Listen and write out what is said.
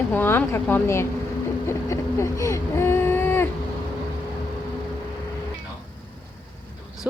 หอมคักหอมเนี่ย